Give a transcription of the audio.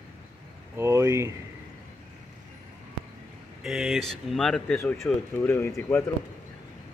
Hoy es martes 8 de octubre de 2024.